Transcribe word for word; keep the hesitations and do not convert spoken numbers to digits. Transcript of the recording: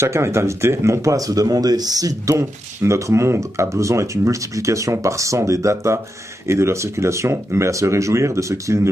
Chacun est invité, non pas à se demander si dont notre monde a besoin est une multiplication par cent des datas et de leur circulation, mais à se réjouir de ce qu'il ne